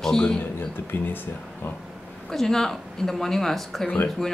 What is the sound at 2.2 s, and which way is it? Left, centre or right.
Speech, centre.